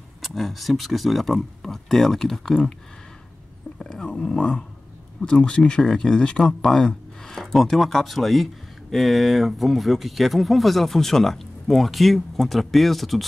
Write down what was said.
Sempre esqueço de olhar pra tela aqui da câmera. É uma... Puta, eu não consigo enxergar aqui, mas acho que é uma palha. Bom, tem uma cápsula aí. Vamos ver o que que é. Vamos fazer ela funcionar. Bom, aqui, contrapeso, tá tudo